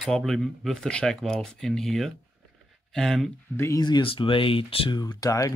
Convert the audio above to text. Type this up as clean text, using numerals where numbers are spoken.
Problem with the check valve in here, and the easiest way to diagnose.